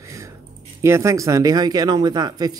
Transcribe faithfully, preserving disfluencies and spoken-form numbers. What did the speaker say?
Yeah, thanks, Andy. How are you getting on with that fifty?